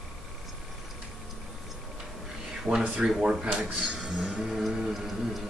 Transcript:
One of 3 warg packs.